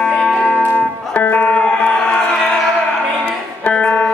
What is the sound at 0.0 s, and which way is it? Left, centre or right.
Music, centre.